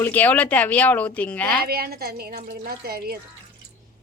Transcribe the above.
உங்களுக்கு எவ்வளோ தேவையோ அவ்வளோ ஊற்றிங்க. தேவையான தண்ணி, நம்மளுக்கு என்ன தேவையோ அது.